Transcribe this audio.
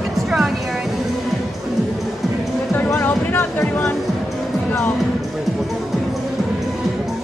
Strong, Aaron. Good, 31, open it up, 31. Go.